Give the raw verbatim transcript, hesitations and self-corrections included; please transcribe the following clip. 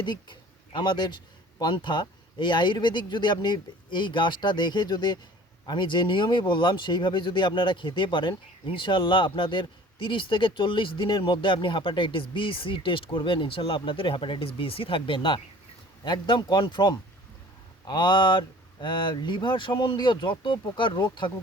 আয়ুর্বেদিক আমাদের পন্থা, এই আয়ুর্বেদিক যদি আপনি এই গাছটা দেখে যদি আমি যে নিয়মে বললাম সেইভাবে যদি আপনারা খেতে পারেন, ইনশাল্লাহ আপনাদের তিরিশ থেকে চল্লিশ দিনের মধ্যে আপনি hepatitis B C test করবেন, ইনশাল্লাহ আপনাদের hepatitis B C থাকবে না, একদম কনফার্ম। আর লিভার সম্বন্ধীয় যত প্রকার রোগ থাকুক।